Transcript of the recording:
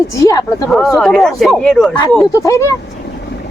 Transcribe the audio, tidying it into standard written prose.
જઈએ આપણે તો 150 તો 150. હા, જઈએ 150. આટલું તો થઈ રહ્યા.